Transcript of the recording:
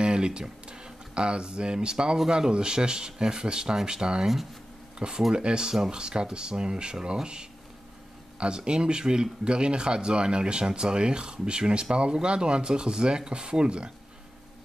ליתיום. אז מספר אבוגדרו זה 6022 כפול 10 בחזקת 23. אז אם בשביל גרעין אחד זו האנרגיה שאני צריך, בשביל מספר אבוגדרו אני צריך זה כפול זה.